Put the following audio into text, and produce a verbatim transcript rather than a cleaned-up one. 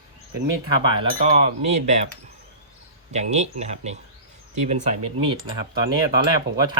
เป็นมีดคาบ่ายแล้วก็มีดแบบ อย่างนี้นะครับนี่ ที่เป็นใส่เม็ดมีดนะครับ ตอนนี้ตอนแรกผมก็ใช้